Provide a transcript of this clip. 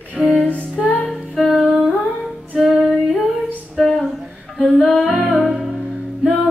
Kissed, I fell under your spell. Love, no.